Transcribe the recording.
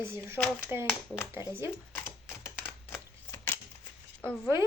Жовтень у Терезів. Ви